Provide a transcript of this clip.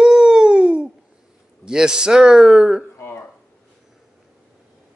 Yes, sir. Hard.